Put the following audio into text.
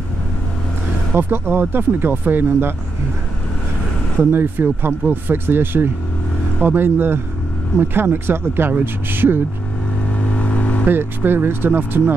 I've definitely got a feeling that the new fuel pump will fix the issue. I mean, the mechanics at the garage should be experienced enough to know.